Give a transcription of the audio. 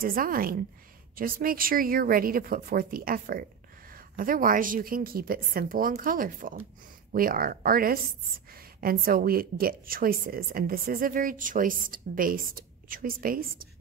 design. Just make sure you're ready to put forth the effort. Otherwise, you can keep it simple and colorful. We are artists, and so we get choices, and this is a very choice-based?